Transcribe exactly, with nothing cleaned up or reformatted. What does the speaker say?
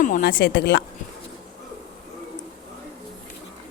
நம்ம ஒன்றா சேர்த்துக்கலாம்.